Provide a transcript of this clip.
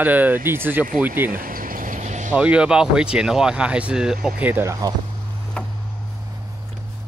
它的荔枝就不一定了。哦，育儿包回剪的话，它还是 OK 的啦哈。